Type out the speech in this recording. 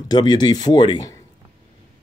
WD-40.